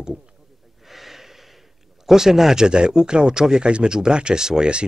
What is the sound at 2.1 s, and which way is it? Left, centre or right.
Speech, centre.